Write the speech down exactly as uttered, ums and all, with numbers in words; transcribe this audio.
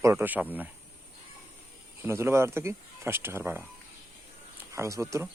প্লটের সামনে। সোনাতুলা বাজার থেকে পাঁচ টাকার ভাড়া। কাগজপত্র।